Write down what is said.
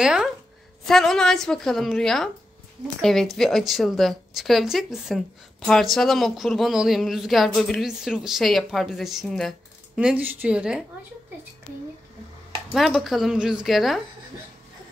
Ya. Sen onu aç bakalım Rüya. Evet ve açıldı. Çıkarabilecek misin? Parçalama kurban olayım. Rüzgar böyle bir sürü şey yapar bize şimdi. Ne düştü yere? Ay çok da çıkıyor. Ver bakalım Rüzgar'a.